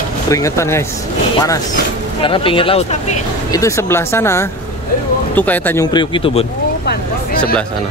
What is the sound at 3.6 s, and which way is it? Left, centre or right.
A man's voice, centre.